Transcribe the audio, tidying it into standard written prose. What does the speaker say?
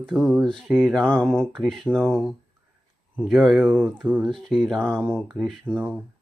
Shri Ramakrishna, Jayatu Sri Ramakrishna.